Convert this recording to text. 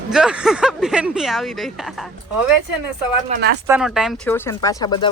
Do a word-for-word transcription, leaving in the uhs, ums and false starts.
જો બેનની આવી રહી. હવે છે ને સવારના નાસ્તાનો ટાઈમ થયો છે ને પાછા બધા.